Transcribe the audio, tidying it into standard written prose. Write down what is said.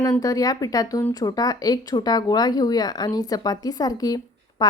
नंतर या पिठातून एक छोटा गोळा घेऊया आणि चपातीसारखी.